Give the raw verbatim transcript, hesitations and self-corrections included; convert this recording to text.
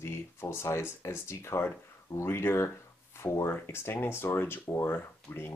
D full-size S D card reader for extending storage or reading.